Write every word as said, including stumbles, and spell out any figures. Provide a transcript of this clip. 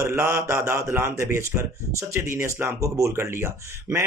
ला तादाद लानतें भेजकर सच्चे दीन इस्लाम को कबूल कर लिया। मैं।